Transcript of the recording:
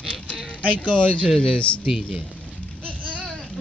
I go to the studio.